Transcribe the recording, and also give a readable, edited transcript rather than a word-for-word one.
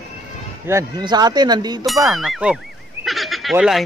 Yan, yung sa atin, nandito pa. Nako. Wala.